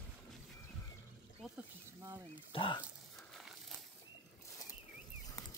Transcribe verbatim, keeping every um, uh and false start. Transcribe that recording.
Potočić maleni. Da.